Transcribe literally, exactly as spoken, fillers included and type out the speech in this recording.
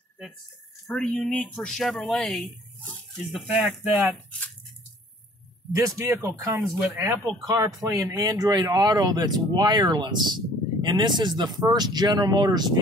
That's pretty unique for Chevrolet is the fact that this vehicle comes with Apple CarPlay and Android Auto that's wireless. And this is the first General Motors